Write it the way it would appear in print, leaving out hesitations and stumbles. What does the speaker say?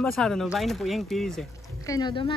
ꯑꯁꯥꯗꯅꯣꯕ ꯑꯩꯅ ꯄꯣꯠꯌꯦꯡ ꯄꯤꯔꯤꯁꯦ? ꯀꯩꯅꯣꯗꯣ.